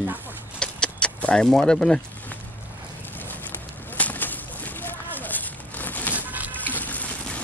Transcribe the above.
ផ្អែមមាត់ហើយប៉ុណ្ណា។